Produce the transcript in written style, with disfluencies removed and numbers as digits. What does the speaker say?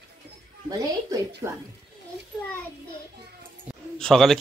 বলে এই তো একটু আগে। সকালে।